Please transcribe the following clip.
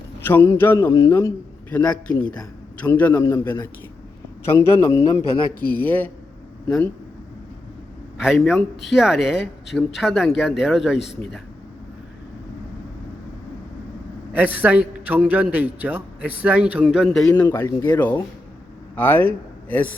정전 없는 변압기입니다. 정전 없는 변압기. 정전 없는 변압기에는 발명 TR에 지금 차단기가 내려져 있습니다. S상이 정전돼 있죠. S상이 정전돼 있는 관계로 R, S,